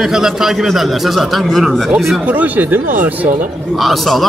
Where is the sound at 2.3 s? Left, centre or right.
Right.